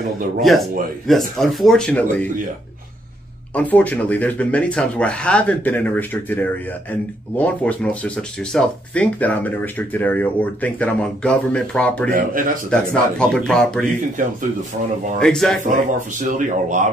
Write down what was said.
The wrong way. Yes, unfortunately. Yeah. Unfortunately, there's been many times where I haven't been in a restricted area, and law enforcement officers such as yourself think that I'm in a restricted area or think that I'm on government property. No, and that's not public property. You can come through the front of our facility, our lobby.